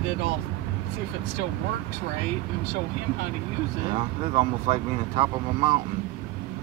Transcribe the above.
It all, see if it still works right, and show him how to use it. Yeah, it's almost like being on top of a mountain.